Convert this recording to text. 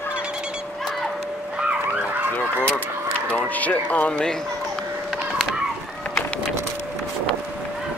Don't shit on me.